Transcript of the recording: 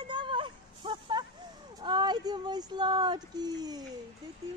Давай. Ай, ты мой сладкий. Да ты.